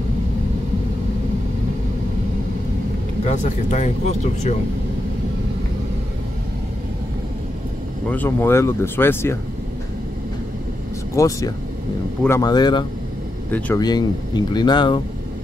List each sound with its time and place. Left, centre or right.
3.3 s speech: left
8.1 s speech: centre
11.1 s speech: centre
13.5 s speech: centre